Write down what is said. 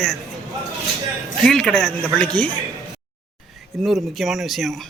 கீழ் கிடையாது இந்த பள்ளிக்கு. இன்னொரு முக்கியமான விஷயம்.